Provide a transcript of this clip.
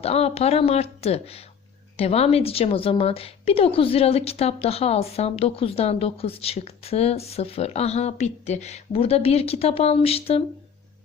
Aa, param arttı. Devam edeceğim o zaman. Bir 9 liralık kitap daha alsam 9'dan 9 çıktı 0. Aha, bitti. Burada bir kitap almıştım.